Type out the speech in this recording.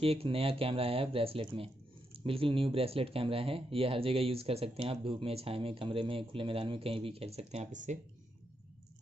एक नया कैमरा आया है ब्रेसलेट में, बिल्कुल new bracelet camera है। ये हर जगह यूज़ कर सकते हैं आप, धूप में, छाया में, कमरे में, खुले मैदान में, कहीं भी खेल सकते हैं आप इससे।